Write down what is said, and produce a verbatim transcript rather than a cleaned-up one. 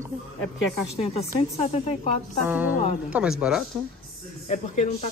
É porque a castanha tá cento e setenta e quatro, tá aqui do lado. Tá mais barato? É porque não tá.